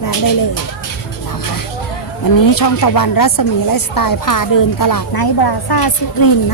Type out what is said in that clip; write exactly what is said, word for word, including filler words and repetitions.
ร้านได้เลย นะคะ วันนี้ช่องตะวันรัศมีไลฟ์สไตล์พาเดินตลาดไนท์บาซ่าสุรินทร์